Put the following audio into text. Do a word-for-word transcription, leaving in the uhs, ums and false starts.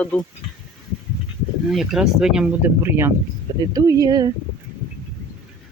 Саду. Ну, якраз свиням буде бур'ян. Дує.